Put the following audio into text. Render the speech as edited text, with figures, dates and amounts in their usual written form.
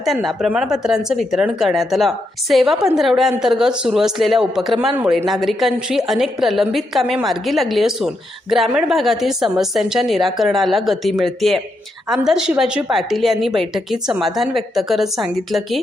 त्यांना प्रमाणपत्रांचं वितरण करण्यात आलं. सेवा पंधरवड्याअंतर्गत सुरू असलेल्या उपक्रमांमुळे नागरिकांची अनेक प्रलंबित कामे मार्गी लागली असून ग्रामीण भागातील समस्यांच्या निराकरणाला गती मिळतेय. आमदार शिवाजी पाटील यांनी बैठकीत समाधान व्यक्त करत सांगितलं की.